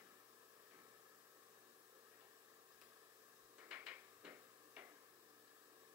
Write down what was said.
(no speech)